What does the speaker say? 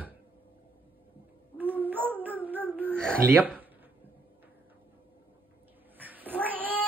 Хлеб.